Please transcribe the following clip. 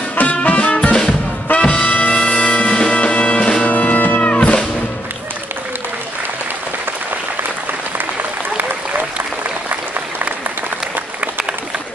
(no speech)